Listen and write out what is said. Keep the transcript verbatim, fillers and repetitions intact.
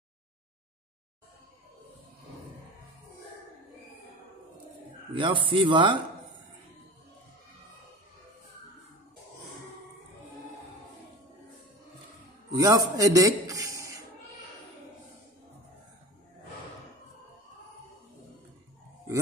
We have fever. We have headache. We